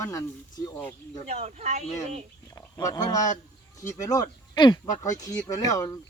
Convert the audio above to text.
มันนั่นสิออกอยาก อยากไทย แม่น บัดเพิ่นว่าขีดไปโลด บัดข่อยขีดไปแล้ว